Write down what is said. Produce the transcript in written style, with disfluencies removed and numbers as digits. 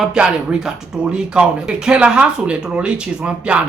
ပြတဲ့ rate ကတော်တော်လေးကောင်းတယ်။ခဲလာဟာဆိုလည်းတော်တော်လေးခြေစွမ်းပြ